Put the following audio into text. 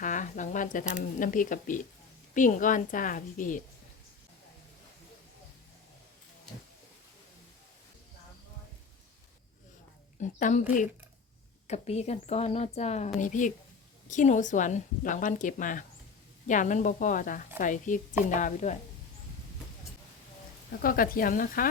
หลังบ้านจะทำน้ำพริกกะปิ ปิ้งก้อนจ้าพี่ๆ ตำพริก กะปิกันก้อนเนาะจ้าอันนี้พริกขี้หนูสวนหลังบ้านเก็บมา ยานมันบ่พอจ้ะใส่พริกจินดาไปด้วย แล้วก็กระเทียมนะคะ